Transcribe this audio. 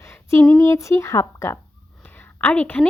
চিনি নিয়েছি half cup. আর এখানে